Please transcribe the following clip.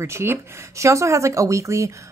Cheap. She also has like a weekly